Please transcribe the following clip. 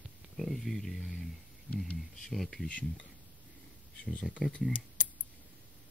Проверяем. Угу, все отличненько. Все закатано.